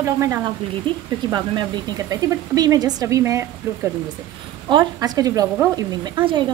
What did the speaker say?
Blog मैं डालना भूल गई थी क्योंकि बाद में मैं अपडेट नहीं कर पाई थी, बट अभी मैं अपलोड कर दूँगी उसे। और आज का जो ब्लॉग होगा वो इवनिंग में आ जाएगा।